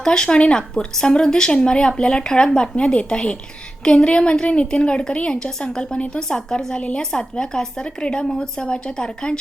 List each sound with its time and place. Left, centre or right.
0.0 s a woman's voice: centre